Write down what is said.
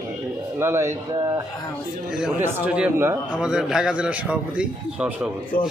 না না, এটা ওটা স্টেডিয়াম না, আমাদের ঢাকা জেলার সভাপতি। সহসভাপতি।